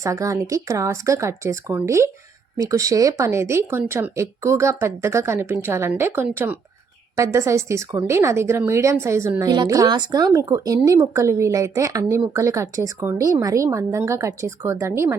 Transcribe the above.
సగానికి క్రాస్గా కట్ చేసుకోండి. మీకు షేప్ అనేది కొంచెం ఎక్కువగా పెద్దగా కనిపించాలంటే కొంచెం పెద్ద సైజ్ తీసుకోండి. నా దగ్గర మీడియం సైజ్ ఉన్నాయి. ఇలా క్రాస్గా మీకు ఎన్ని ముక్కలు వీలైతే అన్ని ముక్కలు కట్ చేసుకోండి. మరీ మందంగా కట్ చేసుకోవద్దండి.